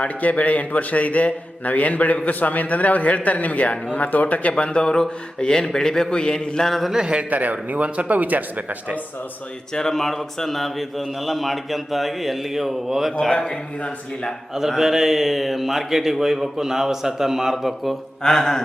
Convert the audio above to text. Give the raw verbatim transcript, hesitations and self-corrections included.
ಅಡಿಕೆ ಬೆಳೆ ಎಂಟು ವರ್ಷ ಇದೆ, ನಾವು ಏನು ಬೆಳಿಬೇಕು ಸ್ವಾಮಿ ಅಂತಂದ್ರೆ ಅವ್ರು ಹೇಳ್ತಾರೆ ನಿಮಗೆ. ನಿಮ್ಮ ತೋಟಕ್ಕೆ ಬಂದವರು ಏನು ಬೆಳಿಬೇಕು ಏನಿಲ್ಲ ಅನ್ನೋದನ್ನೇ ಹೇಳ್ತಾರೆ ಅವ್ರು. ನೀವು ಒಂದು ಸ್ವಲ್ಪ ವಿಚಾರಿಸ್ಬೇಕಷ್ಟೇ. ಸರ್ ಸರ್ ವಿಚಾರ ಮಾಡ್ಬೇಕು ಸರ್. ನಾವು ಇದನ್ನೆಲ್ಲ ಮಾಡ್ಕೊಂತ ಆಗಿ ಎಲ್ಲಿಗೆ ಹೋಗಕ್ಕೆ ನಿಮ್ಗೆ ಇದು ಅನ್ಸ್ಲಿಲ್ಲ. ಅದ್ರ ಬೇರೆ ಮಾರ್ಕೆಟಿಗೆ ಒಯ್ಬೇಕು, ನಾವು ಸತ ಮಾರ್ಬೇಕು. ಹಾ ಹಾ.